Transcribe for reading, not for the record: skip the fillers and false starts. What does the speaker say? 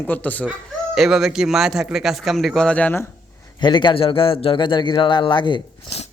করতেছো, এইভাবে কি মায় থাকলে কাজ কামড়ি করা যায় না? হেলিকার জলগা জলগা জলগি লাগে।